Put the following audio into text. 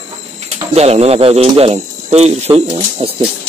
দিলাম না, পাই দিলাম ওই আজকে।